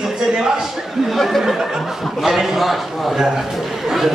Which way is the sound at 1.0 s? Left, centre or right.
Centre.